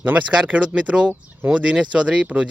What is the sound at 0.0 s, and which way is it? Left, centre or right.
Speech, right.